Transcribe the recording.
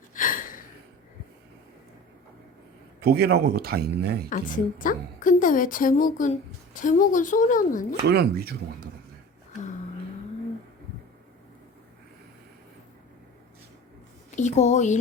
독일하고 이거 다 있네. 아, 있기는. 진짜? 어. 근데 왜 제목은 소련 아니야? 소련 위주로 만들었네. 아. 이거.